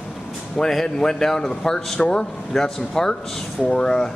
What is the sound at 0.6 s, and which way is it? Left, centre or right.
Speech, centre.